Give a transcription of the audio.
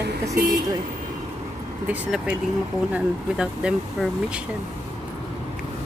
Kasi dito eh. Hindi sila pwedeng makunan without them permission.